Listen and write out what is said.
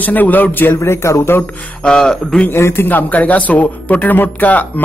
है, without jail break और without doing anything काम करेगा। सो पोर्ट्रेट मोड का।